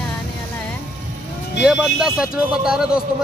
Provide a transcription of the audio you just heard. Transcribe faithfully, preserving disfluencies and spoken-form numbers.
आने वाला है। ये बंदा सच में बता रहा दोस्तों।